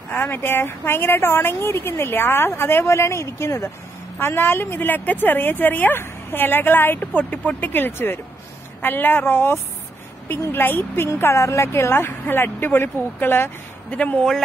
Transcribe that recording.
മറ്റേ ഭയങ്കരമായിട്ട് ഉണങ്ങിയിരിക്കുന്നില്ലേ, അതേപോലെയാണ് ഇരിക്കുന്നത്. എന്നാലും ഇതിലൊക്കെ ചെറിയ ചെറിയ ഇലകളായിട്ട് പൊട്ടി പൊട്ടി കിളിച്ചു വരും. നല്ല rose pink, light pink കളറിലൊക്കെയുള്ള നല്ല അടിപൊളി പൂക്കള്. ഇതിന്റെ മുകളിൽ.